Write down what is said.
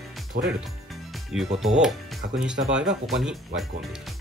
取れるということを確認した場合は、ここに割り込んでいく。